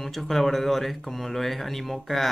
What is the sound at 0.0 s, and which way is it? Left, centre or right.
Speech, centre.